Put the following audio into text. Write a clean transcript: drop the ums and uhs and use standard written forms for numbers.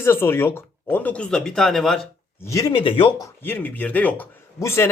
Soru yok. 19'da bir tane var. 20'de yok. 21'de yok. Bu sene